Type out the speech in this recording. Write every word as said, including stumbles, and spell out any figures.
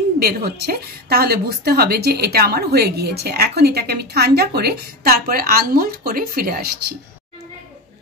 বের হচ্ছে, তাহলে বুঝতে হবে যে এটা আমার হয়ে গিয়েছে। এখন এটাকে আমি ঠান্ডা করে তারপরে আনমোল্ড করে ফিরে আসছি।